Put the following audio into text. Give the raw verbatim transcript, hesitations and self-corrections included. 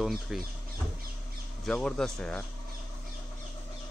Zone three ज़बरदस्त है यार।